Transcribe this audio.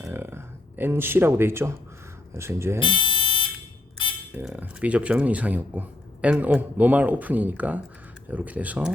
NC라고 돼 있죠. 그래서 이제 B 접점은 이상이 없고 NO normal open이니까 이렇게 돼서.